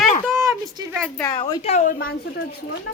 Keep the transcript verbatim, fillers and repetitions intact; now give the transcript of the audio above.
তো মিষ্টির ব্যাগটা, ওইটা ওই মাংসটা ছুঁয়ো না।